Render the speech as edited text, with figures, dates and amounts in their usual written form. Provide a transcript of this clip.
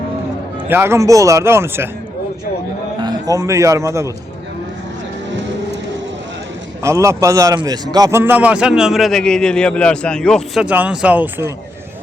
Yəqin bu olar da 13-ə. Hə, 11 yarıma da budur. Allah bazarın versin. Qapında varsa nömrə də qeyd eləyə bilərsən. Yoxdursa canın sağ olsun.